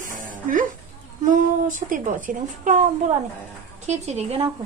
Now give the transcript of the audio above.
Mo suti bo chiring suka burani. Khip chiring gana khu.